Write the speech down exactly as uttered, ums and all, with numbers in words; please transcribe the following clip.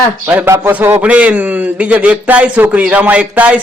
પછી બાપો સોપડી બીજે એકતાય છોકરી રમા એકતાય.